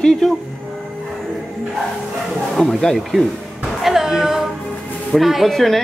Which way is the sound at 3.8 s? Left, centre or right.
Centre.